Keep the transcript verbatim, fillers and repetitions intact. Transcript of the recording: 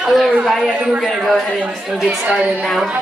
Hello, everybody. I think we're gonna go ahead and, and get started now.